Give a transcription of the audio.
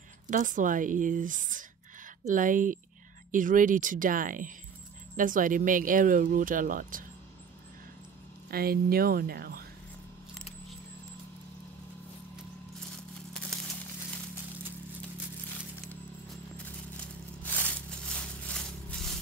That's why it's like it's ready to die. That's why they make aerial root a lot. I know now.